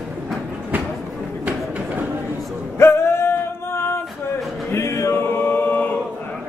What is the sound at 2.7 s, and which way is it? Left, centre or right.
Music, left.